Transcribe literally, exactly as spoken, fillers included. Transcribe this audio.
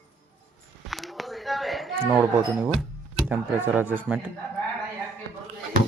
ನೋಡ್ಬೋದು ನೀವು temperature adjustment.